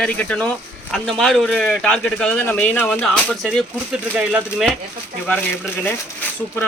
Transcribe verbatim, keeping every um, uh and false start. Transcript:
Sorry கட்டணும். அந்த மாதிரி ஒரு டார்கெட்டுக்காக தான் நான் மெயினாக வந்து ஆஃபர் சாரியை கொடுத்துட்ருக்கேன் எல்லாத்துக்குமே. இங்கே பாருங்க எப்படி இருக்குன்னு, சூப்பராக.